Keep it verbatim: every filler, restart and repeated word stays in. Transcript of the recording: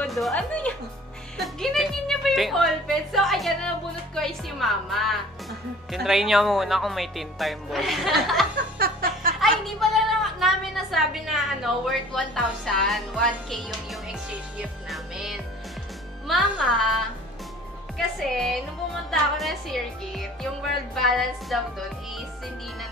Ano yan? Ginanyan niya ba yung ballpen? So, ayan, nabunot ko ay si Mama. Tinry niya muna kung may tinta yung ball. Ay, hindi pala na, namin nasabi na ano, worth one thousand, one K yung, yung exchange gift namin. Mama, kasi nung pumunta ako ng circuit, yung world balance daw doon is hindi na